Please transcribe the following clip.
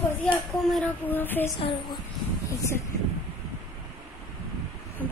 कर दिया आपको मेरा पूरा फेस आ रहा होगा। एक सेकंड।